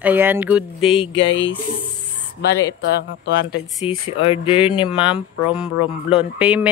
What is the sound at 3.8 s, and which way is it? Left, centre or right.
Speech, centre.